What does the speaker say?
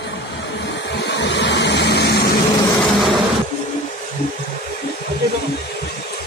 (no speech)